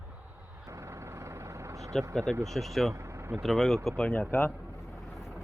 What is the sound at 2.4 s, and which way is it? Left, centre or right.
Speech, centre.